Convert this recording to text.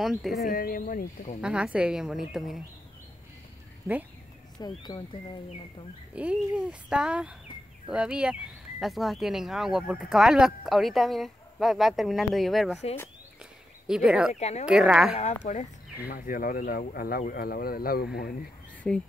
Monte, sí. Se ve bien bonito. Ajá, se ve bien bonito, miren. ¿Ve? Sí, qué bonito se ve bien. Y está todavía. Las hojas tienen agua porque cabal va, ahorita, miren, va terminando de llover, va. Sí. Y pero qué raro. Por eso. Más y a la hora del agua, a la hora del agua, vamos a venir. Sí.